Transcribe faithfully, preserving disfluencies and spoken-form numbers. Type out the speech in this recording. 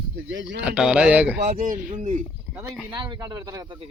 కట్టవరా ఏక? బాధే ఉంటుంది. కదా, వినాయక వికాంట పెడతారు కదా.